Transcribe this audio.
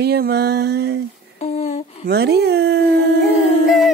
Maria, Maria.